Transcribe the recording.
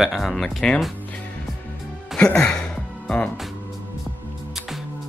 On the cam.